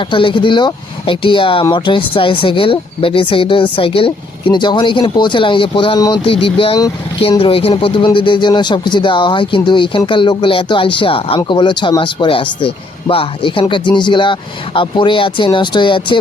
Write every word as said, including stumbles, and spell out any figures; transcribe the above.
একটা লিখে দিল একটি motor cycle, battery cycle cycle. কিন্তু যখন এখানে পৌঁছালাম, এই যে প্রধানমন্ত্রী দিব্যাঙ্গ কেন্দ্র, এখানে প্রতিবন্ধীদের জন্য সব কিছু দেওয়া হয়। কিন্তু এখানকার লোকগুলো এত আলসা, আমাকে বললো ছয় মাস পরে আসতে। বাহ, এখানকার জিনিসগুলা পড়ে আছে, নষ্ট হয়ে যাচ্ছে।